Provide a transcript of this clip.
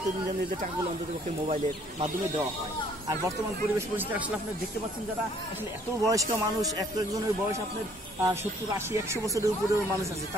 যেন এদের টাকাগুলো অন্ততপক্ষে মোবাইলের মাধ্যমে দেওয়া হয়। আর বর্তমান পরিবেশ পরিস্থিতি আসলে আপনি দেখতে পাচ্ছেন, যারা আসলে এত বয়স্ক মানুষ, এক একজনের বয়স আপনার 70, 80, 100 বছরের উপরেও মানুষ আছে।